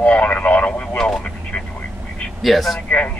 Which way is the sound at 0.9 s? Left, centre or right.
Centre.